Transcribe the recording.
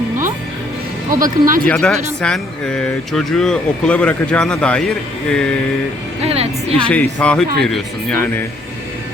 Bunu. O bakımdan Ya da çocukların sen çocuğu okula bırakacağına dair Evet, yani şey taahhüt veriyorsun. Yani.